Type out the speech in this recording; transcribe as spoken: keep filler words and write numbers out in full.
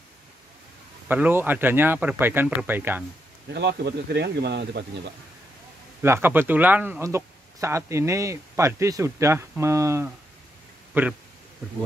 Perlu adanya perbaikan-perbaikan. Ini kalau akibat kekeringan gimana nanti padinya, Pak? Lah, kebetulan untuk saat ini padi sudah me, ber,